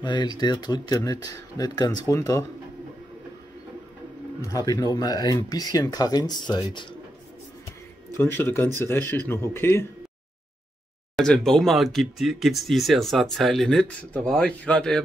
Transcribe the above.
Weil der drückt ja nicht ganz runter. Dann habe ich noch mal ein bisschen Karenzzeit. Sonst der ganze Rest ist noch okay. Also im Baumarkt gibt es diese Ersatzteile nicht. Da war ich gerade eben.